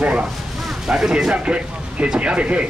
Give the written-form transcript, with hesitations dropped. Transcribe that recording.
啦，来个铁上客，客钱还袂客。